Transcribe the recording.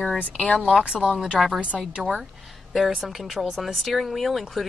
Mirrors and locks along the driver's side door. There are some controls on the steering wheel, including